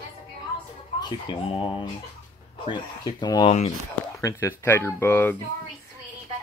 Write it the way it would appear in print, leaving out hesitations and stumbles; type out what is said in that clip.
Chicken Wong, Chicken Wong, Princess Titerbug.